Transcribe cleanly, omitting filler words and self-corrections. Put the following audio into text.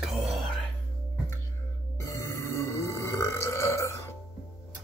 God.